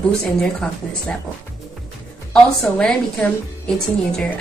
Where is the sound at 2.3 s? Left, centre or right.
Centre.